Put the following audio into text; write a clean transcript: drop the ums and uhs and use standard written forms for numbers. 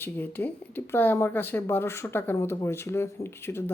এটি প্রায় আমার কাছে 1200 টাকার মতো পড়েছিল। এখন কিছুটা।